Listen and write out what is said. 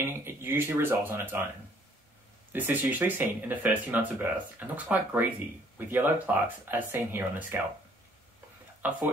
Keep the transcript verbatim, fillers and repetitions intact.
It usually resolves on its own. This is usually seen in the first few months of birth and looks quite greasy, with yellow plaques as seen here on the scalp. Unfortunately,